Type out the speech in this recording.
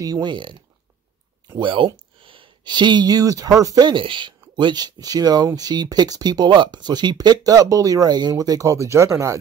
She win? Well, she used her finish, which, you know, she picks people up. So she picked up Bully Ray in what they call the Juggernaut.